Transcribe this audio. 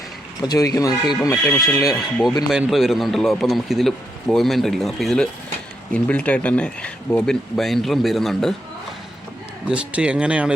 അപ്പോൾ ചോദിക്കും, നിങ്ങൾക്ക് ഇപ്പം മറ്റേ മെഷീനിൽ ബോബിൻ ബൈൻഡർ വരുന്നുണ്ടല്ലോ, അപ്പോൾ നമുക്കിതിൽ ബോബിൻ ബൈൻഡർ ഇല്ല. അപ്പോൾ ഇതിൽ ഇൻബിൽട്ടായിട്ട് തന്നെ ബോബിൻ ബൈൻഡറും വരുന്നുണ്ട്. ജസ്റ്റ് എങ്ങനെയാണ്